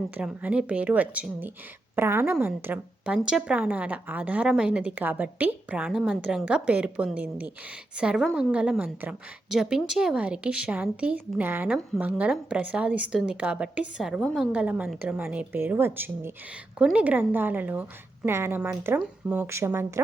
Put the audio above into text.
మంత్రం అనే పేరు వచ్చింది. ప్రాణమంత్రం పంచప్రాణాల ఆధారమైనది కాబట్టి ప్రాణమంత్రంగా పేరు పొందింది. సర్వమంగళ మంత్రం జపించే వారికి శాంతి, జ్ఞానం, మంగళం ప్రసాదిస్తుంది కాబట్టి సర్వమంగళ మంత్రం అనే పేరు వచ్చింది. కొన్ని గ్రంథాలలో జ్ఞానమంత్రం, మోక్షమంత్రం.